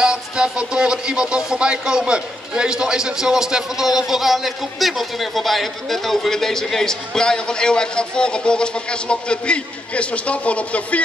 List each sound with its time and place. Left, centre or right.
0.0 s a man's voice: centre